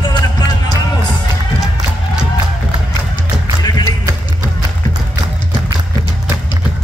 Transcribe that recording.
De la palma, vamos. Mira qué lindo.